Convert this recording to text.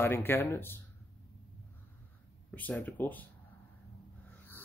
Sliding cabinets, receptacles.